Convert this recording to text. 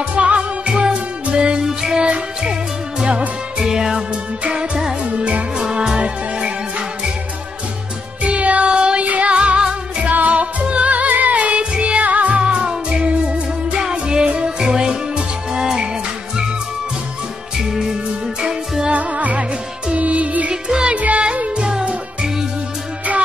黄昏，门沉沉哟，又要等呀等，有羊早回家，乌鸦也回城。知更歌儿一个人哟，咿呀。